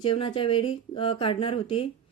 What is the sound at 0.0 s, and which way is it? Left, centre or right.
Speech, centre.